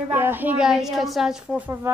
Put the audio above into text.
Yeah, hey guys, Catsize 445.